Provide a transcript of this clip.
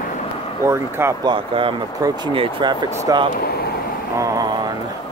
Oregon Cop Block. I'm approaching a traffic stop on